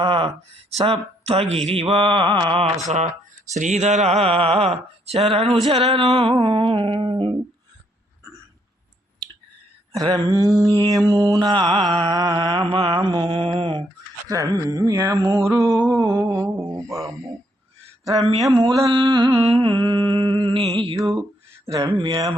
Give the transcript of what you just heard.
సప్తగిరివాస శ్రీధరా శరణు శరణు. రమ్యము నామము రమ్యము రూపము రమ్యములన్నీయు రమ్యమ.